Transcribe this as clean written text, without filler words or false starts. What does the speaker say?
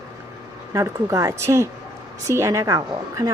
နောက်တစ်ခုကချင်း CNF ကရောခင်ဗျ။